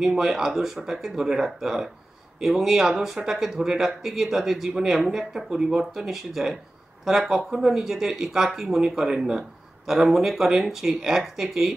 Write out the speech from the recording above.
বিনিময়ে আদর্শটাকে ধরে রাখতে হয়। এবং এই আদর্শটাকে ধরে রাখতে গিয়ে তাদের জীবনে এমন একটা পরিবর্তন এসে যায়, তারা কখনো নিজেদের একাকী মনে করেন না। তারা মনে করেন সেই এক থেকেই।